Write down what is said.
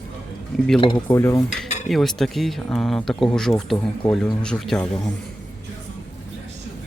Білого кольору. І ось такий такого жовтого кольору, жовтявого.